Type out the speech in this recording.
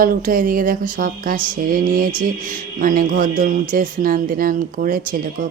উঠে এদিকে দেখো সব কাজ সেরে নিয়েছি, মানে ঘর দোর মুছে স্নান টান করে ছেলেকেও।